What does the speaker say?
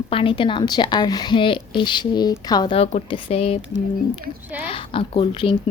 পানিতে নামছে আর এসে খাওয়া দাওয়া করতেছে, কোল্ড ড্রিঙ্ক।